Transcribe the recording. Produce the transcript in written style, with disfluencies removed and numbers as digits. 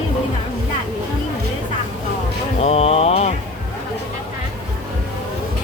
หนูอยากอยู่ที่หนูได้สั่งต่อ อ๋อ นะคะ